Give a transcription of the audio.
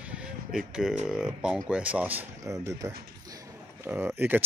एक पाँव को एहसास देता है। एक।